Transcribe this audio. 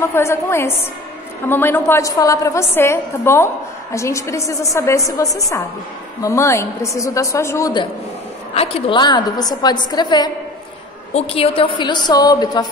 Coisa com esse. A mamãe não pode falar pra você, tá bom? A gente precisa saber se você sabe. Mamãe, preciso da sua ajuda. Aqui do lado você pode escrever o que o teu filho soube, tua